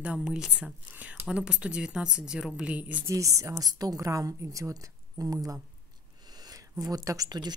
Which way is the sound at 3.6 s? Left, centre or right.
Right.